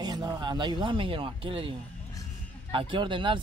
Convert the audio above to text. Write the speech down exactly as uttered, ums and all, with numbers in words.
Anda, anda a ayudarme, dijeron. ¿A qué le dije? Hay que ordenar.